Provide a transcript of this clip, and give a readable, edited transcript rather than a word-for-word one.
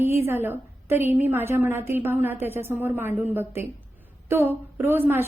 झालं तरी मी माझ्या मनातील भावना त्याच्यासमोर मांडून बघते. तो रोज माझ्या.